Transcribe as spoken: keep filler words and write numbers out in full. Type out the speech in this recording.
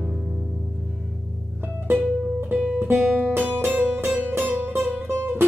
(no speech)